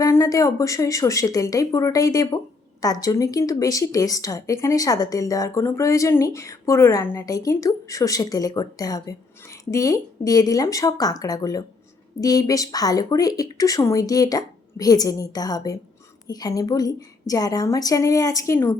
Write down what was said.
রান্নাতে অবশ্যই সর্ষে তেলটাই পুরোটাই দেব, তার জন্য কিন্তু বেশি টেস্ট হয়। এখানে সাদা তেল দেওয়ার কোনো প্রয়োজন নেই, পুরো রান্নাটাই কিন্তু সর্ষের তেলে করতে হবে। দিয়ে দিয়ে দিলাম সব কাঁকড়াগুলো। দিয়েই বেশ ভালো করে একটু সময় দিয়ে এটা ভেজে নিতে হবে। এখানে বলি, যারা আমার চ্যানেলে আজকে নতুন।